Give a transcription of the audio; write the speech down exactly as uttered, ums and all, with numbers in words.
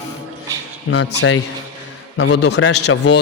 На цей, на Водохреща.